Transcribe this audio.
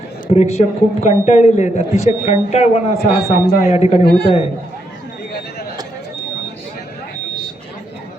प्रेक्षक खूप कंटाळलेले आहेत. अतिशय कंटाळवाणा असा हा सामना या ठिकाणी होत आहे.